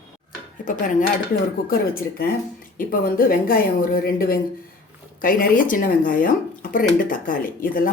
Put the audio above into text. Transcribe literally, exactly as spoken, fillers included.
இப்போ பாருங்கள், அடுப்பில் ஒரு குக்கர் வச்சுருக்கேன். இப்போ வந்து வெங்காயம் ஒரு ரெண்டு வெங் கை நிறைய சின்ன வெங்காயம், அப்புறம் ரெண்டு தக்காளி, இதெல்லாம்.